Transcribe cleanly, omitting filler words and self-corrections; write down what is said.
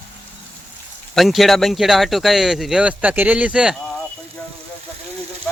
પંખીડા બંખીડા હાટું કઈ વ્યવસ્થા કરેલી છે? હા, પંખીડાની વ્યવસ્થા કરેલી છે.